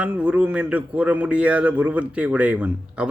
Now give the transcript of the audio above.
உருவம் என்று கூற முடியாத உருவத்தை உடையவன்.